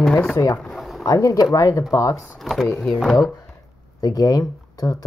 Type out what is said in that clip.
Anyway, so yeah, I'm gonna get right at the box. So here we go. The game.